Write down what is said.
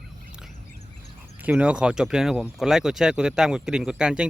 คลิปนี้ก็ขอจบเพียงนะผม กดไลค์ กดแชร์ กดติดตาม กดกระดิ่ง กดการแจ้ง